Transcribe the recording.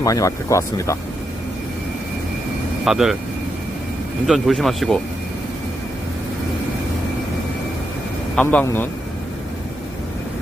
많이 막힐 것 같습니다. 다들 운전 조심하시고 함박눈.